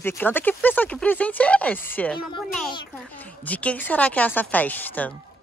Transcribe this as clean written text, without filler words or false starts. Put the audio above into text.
Conta aqui, pessoal, que presente é esse? É uma boneca. De quem será que é essa festa?